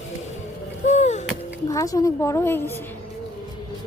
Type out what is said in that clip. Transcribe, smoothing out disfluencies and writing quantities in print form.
ঘাস অনেক বড় হয়ে গেছে।